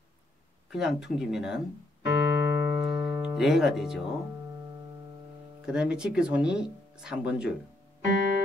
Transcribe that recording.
그냥 퉁기면은 레가 되죠. 그 다음에 집게손이 3번 줄.